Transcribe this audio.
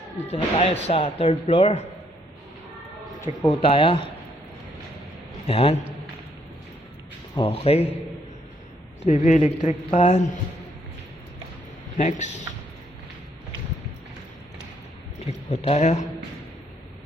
Dito na tayo sa third floor. Check po tayo. Yan. Okay. TV, electric fan. Next. Check po tayo.